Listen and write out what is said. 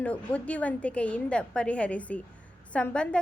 ಬುದ್ಧಿವಂತಿಕೆಯಿಂದ ಪರಿಹರಿಸಿ. ಸಂಬಂಧ.